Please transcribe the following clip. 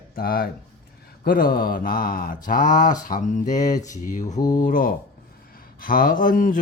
그러나 자 3대 지후로 하은주.